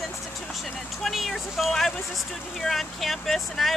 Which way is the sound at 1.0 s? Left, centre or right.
Centre.